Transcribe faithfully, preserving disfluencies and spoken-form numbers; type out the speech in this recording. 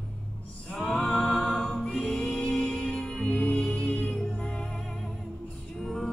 Something real and true.